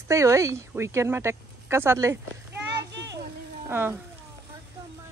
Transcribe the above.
यस्तै हो है विकेन्डमा ट्याक्क साथले।